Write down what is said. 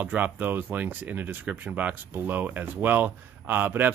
I'll drop those links in the description box below as well. But